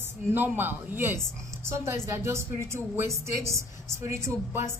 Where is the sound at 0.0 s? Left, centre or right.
Right.